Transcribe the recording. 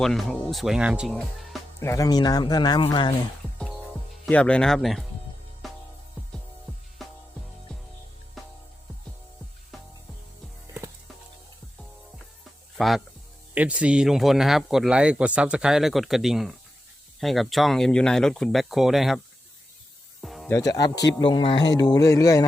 คนโอ้สวยงามจริงครับเดี๋ยวถ้ามีน้ำถ้าน้ำมาเนี่ย เพียบเลยนะครับเนี่ย ฝาก FC ลุงพลนะครับ กดไลค์ กด Subscribe และกดกระดิ่ง ให้กับช่อง MU9 รถขุดแบ็คโคด้วยครับ เดี๋ยวจะอัพคลิปลงมาให้ดูเรื่อยๆนะ